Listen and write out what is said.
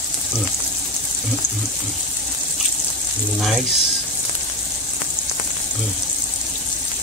Nice.